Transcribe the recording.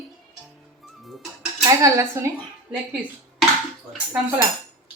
काय खाल्लास तुम्ही? Leg piece संपला.